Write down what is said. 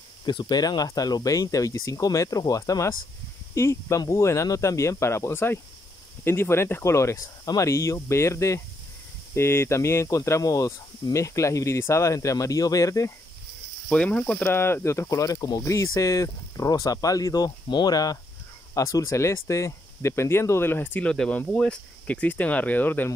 que superan hasta los 20 a 25 metros o hasta más, y bambú enano también para bonsái, en diferentes colores, amarillo, verde. También encontramos mezclas hibridizadas entre amarillo y verde. Podemos encontrar de otros colores como grises, rosa pálido, mora, azul celeste, dependiendo de los estilos de bambúes que existen alrededor del mundo.